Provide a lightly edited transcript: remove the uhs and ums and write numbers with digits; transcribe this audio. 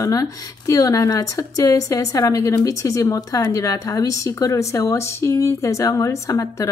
뛰어나나 첫째 세 사람에게는 미치지 못하니라. 다윗이 그를 세워 시위대장을 삼았더라.